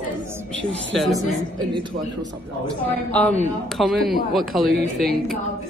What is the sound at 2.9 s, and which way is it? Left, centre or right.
Speech, centre.